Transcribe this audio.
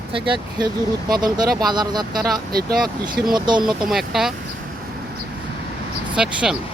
থেকে খেজুর উৎপাদন করে বাজারজাত করা, এটা কৃষির মধ্যে অন্যতম একটা সেকশন।